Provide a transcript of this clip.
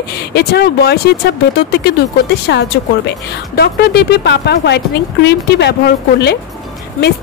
এছাড়াও বয়সের ছাপ ভেতর থেকে দূর করতে সাহায্য করবে। ডক্টর দেবী পাপায়া হোয়াইটেনিং ক্রিমটি ব্যবহার করলে।